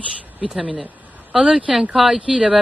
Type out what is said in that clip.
Vitamini. Alırken K2 ile